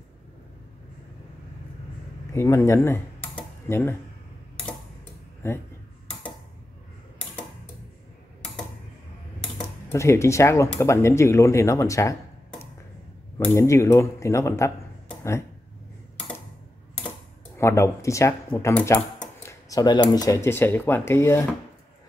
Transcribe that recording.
Khi mình nhấn này, nhấn này. Đấy. Rất hiểu chính xác luôn, các bạn nhấn giữ luôn thì nó vẫn sáng, và nhấn giữ luôn thì nó vẫn tắt. Đấy. Hoạt động chính xác 100%. Sau đây là mình sẽ chia sẻ cho các bạn cái.